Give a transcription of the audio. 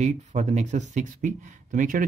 For the Nexus 6P. So make sure to